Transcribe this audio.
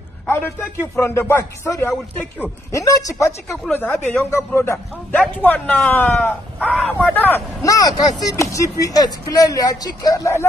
I will take you from the back. Sorry, I will take you. You know, Chipachika close, I have a younger brother. That one, madam. Now I can see the GPS clearly. I check.